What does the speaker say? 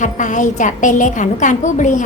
ถัดไปจะเป็นเลขานุการผู้บริหาร